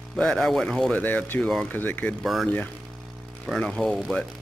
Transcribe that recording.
But I wouldn't hold it there too long because it could burn you, burn a hole. But